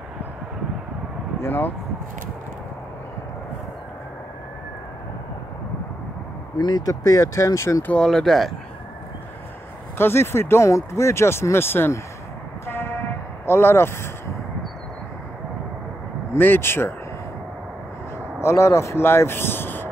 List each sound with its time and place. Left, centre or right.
1.4 s speech: left
6.8 s speech: left
8.0 s speech: centre
9.9 s speech: left
12.6 s vehicle: left
13.5 s speech: left
16.3 s speech: left
18.4 s speech: left